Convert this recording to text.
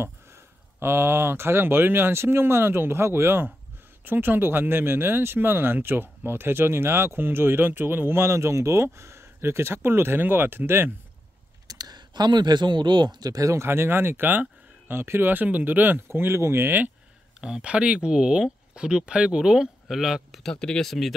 가장 멀면 한 16만원 정도 하고요. 충청도 관내면은 10만원 안쪽, 뭐 대전이나 공주 이런 쪽은 5만원 정도 이렇게 착불로 되는 것 같은데, 화물 배송으로 이제 배송 가능하니까 필요하신 분들은 010-8295-9689로 연락 부탁드리겠습니다.